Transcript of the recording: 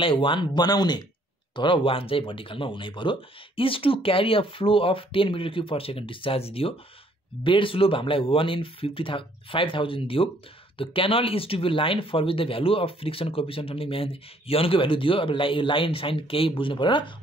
One बनाउने, तर one चाहिँ भर्टिकलमा हुनै पर्यो। Is to carry a flow of 10 meter cube per second discharge दियो। बेड स्लोप हामीलाई 1 in 55,000 दियो। The canal is to be lined for which the value of friction coefficient something यनको value दियो। अब लाइन साइन केही बुझ्नु परेन।